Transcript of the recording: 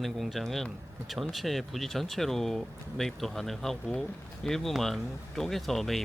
공장은 전체 부지 전체로 매입도 가능하고 일부만 쪼개서 매입.